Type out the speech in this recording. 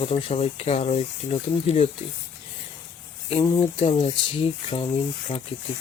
স্বাগতম সবাইকে আরও একটি নতুন ভিডিওতে। এই মুহূর্তে আমি আছি গ্রামীণ প্রাকৃতিক।